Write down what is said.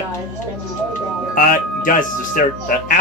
Guys, it's a stair.